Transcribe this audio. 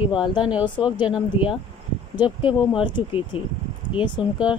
वालदा ने उस वक्त जन्म दिया जबकि वो मर चुकी थी। ये सुनकर।